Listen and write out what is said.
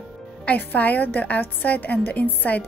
I filed the outside and the inside